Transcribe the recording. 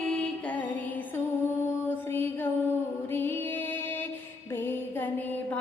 ಸ್ವೀಕರಿಸು ಶ್ರೀ ಗೌರಿಯೇ, ಬೇಗನೆ.